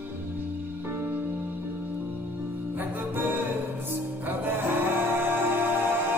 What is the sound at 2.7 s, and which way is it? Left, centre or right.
Music, right.